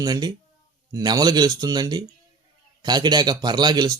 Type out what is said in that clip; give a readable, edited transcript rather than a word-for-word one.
నెమలు గెలుస్తుందండి. కాకిడాక పర్లా గెలుస్తుంది.